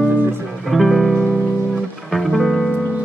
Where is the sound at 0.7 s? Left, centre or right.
Centre.